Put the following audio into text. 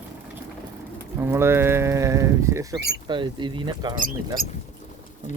നമ്മളെ വിശേഷപ്പെട്ട ഇതിനെ കാണുന്നില്ല.